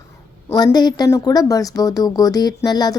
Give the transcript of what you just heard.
ಒಂದೇ ಹಿಟ್ಟನ್ನು ಕೂಡ ಬಳಸ್ಬೋದು. ಗೋಧಿ ಹಿಟ್ಟಿನಲ್ಲಾದರೂ.